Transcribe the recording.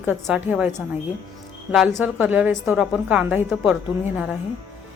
कच्चा ठेवायचा नाही आहे. लालसर कलर येस्तवर आपण कांदा इथं परतून घेणार आहे.